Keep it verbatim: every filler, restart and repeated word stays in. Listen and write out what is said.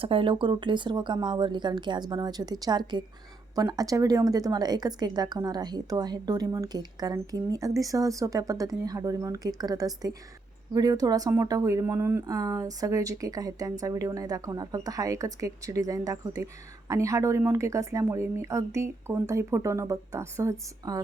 सकाळी लवकर उठले, सर्व कामं आवरली, कारण की आज बनवायचे होते चार केक. पण आजच्या व्हिडिओमध्ये तुम्हाला एकच केक दाखवणार आहे, तो आहे डोरेमॉन केक. कारण की मी अगदी सहज सोप्या पद्धतीने हा डोरेमॉन केक करत असते. व्हिडिओ थोडासा मोठा होईल म्हणून सगळे जे केक आहेत त्यांचा व्हिडिओ नाही दाखवणार, फक्त हा एकच केकची डिझाईन दाखवते. आणि हा डोरेमॉन केक असल्यामुळे मी अगदी कोणताही फोटो न बघता सहज.